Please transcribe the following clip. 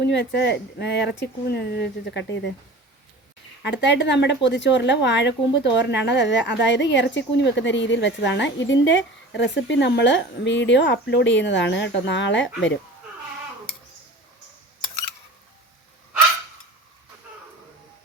വെച്ച ഇറച്ചിക്കൂഞ്ഞ് കട്ട് ചെയ്ത്. അടുത്തായിട്ട് നമ്മുടെ പൊതിച്ചോറിൽ വാഴക്കൂമ്പ് തോരനാണ്. അതായത് ഇറച്ചിക്കൂഞ്ഞ് വെക്കുന്ന രീതിയിൽ വെച്ചതാണ്. ഇതിന്റെ റെസിപ്പി നമ്മൾ വീഡിയോ അപ്ലോഡ് ചെയ്യുന്നതാണ് കേട്ടോ, നാളെ വരും.